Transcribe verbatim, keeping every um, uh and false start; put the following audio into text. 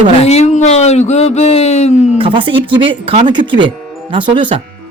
Var ha. Göbeğim var göbeğim. Kafası ip gibi, karnı küp gibi. Nasıl oluyorsa.